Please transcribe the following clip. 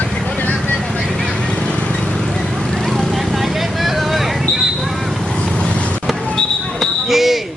ยี่